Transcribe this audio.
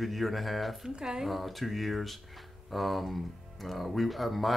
Good year and a half. Okay. 2 years. My